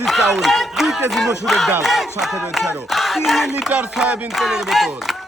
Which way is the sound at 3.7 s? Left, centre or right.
Right.